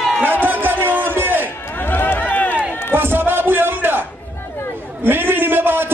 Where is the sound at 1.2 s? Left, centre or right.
Right.